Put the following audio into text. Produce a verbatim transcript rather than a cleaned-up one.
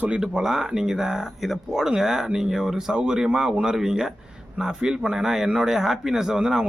சொல்லிட்டு போகலாம். நீங்கள் இதை இதை போடுங்க, நீங்கள் ஒரு சௌகரியமாக உணர்வீங்க. நான் ஃபீல் பண்ணேன். ஏன்னா என்னுடைய ஹாப்பினஸை வந்து நான்.